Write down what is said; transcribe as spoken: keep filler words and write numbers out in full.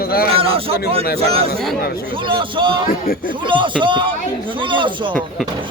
পনেরোশো পঞ্চাশ, ষোলোশো, ষোলোশো, ষোলোশো।